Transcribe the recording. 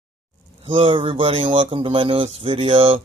Hello everybody and welcome to my newest video.